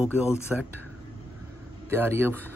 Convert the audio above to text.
Okay, all set, तैयारी अब।